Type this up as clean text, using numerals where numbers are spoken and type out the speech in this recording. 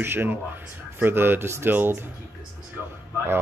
For the distilled.